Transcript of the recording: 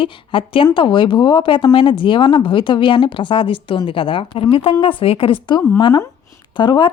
అత్యంత వైభవోపేతమైన జీవన భవితవ్యాన్ని ప్రసాదిస్తుంది కదా. పరిమితంగా స్వీకరిస్తూ మనం తరువాత.